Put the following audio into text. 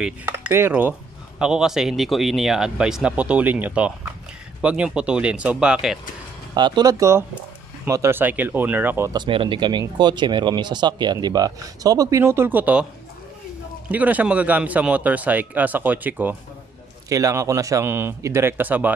Pero ako kasi hindi ko ini-advise na putulin nyo to. Huwag nyo putulin. So bakit? Tulad ko, motorcycle owner ako, tapos meron din kaming kotse, meron kaming sasakyan, di ba? So kapag pinutol ko to, hindi ko na siya magagamit sa motorcycle, sa kotse ko. Kailangan ko na siyang idirekta sa